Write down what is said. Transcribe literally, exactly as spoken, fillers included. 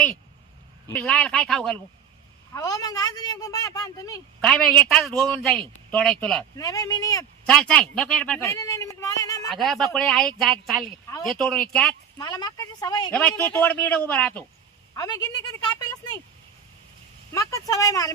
लायला काय खाऊ घालू? अहो, मग अजून एक दोन बाया पाहा ना तुम्ही. काय बाई, एक तास होऊन जाईल तोडाय तुला. नाही बाई, मी नाही येत. चाल चाल, नको येडपाट करू. नाही नाही नाही, मला ना अगं बकुळे, ऐक, जाग चाल. अहो. हे तोडून इतक्यात. मला मक्काची सवय आहे. हे बाई, तू तोड, मी इकडे उभा राहतो. अहो, मी गिन्नी कधी कापेलच नाही. मक्काच सवय मला.